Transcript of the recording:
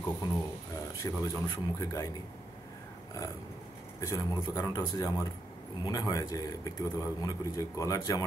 কখনো সেভাবে জনসম্মুখে গাইনি। পেছনে মূলত কারণটা হচ্ছে যে আমার মনে হয় যে ব্যক্তিগতভাবে মনে করি যে গলার যে আমার